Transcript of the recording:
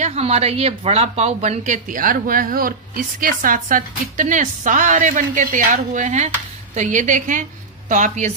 हमारा ये वड़ा पाव बन के तैयार हुआ है और इसके साथ साथ कितने सारे बन के तैयार हुए हैं। तो ये देखें, तो आप ये।